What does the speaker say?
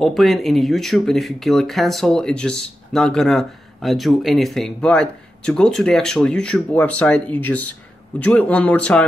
Open in YouTube, and if you click cancel, it's just not gonna do anything. But to go to the actual YouTube website, you just do it one more time.